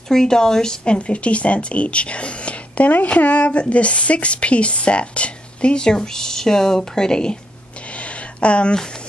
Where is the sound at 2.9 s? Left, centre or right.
Left; by 7.3 s centre.